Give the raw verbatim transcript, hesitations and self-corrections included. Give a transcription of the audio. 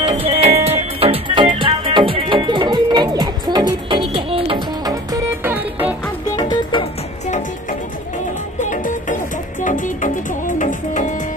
या छोरी तेरी गैल से, तेरे प्यार के आगे तू तेरा चाचा भी।